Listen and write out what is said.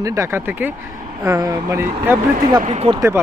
ঢাকা থেকে মানে এভরিথিং আপনি করতে পারবেন।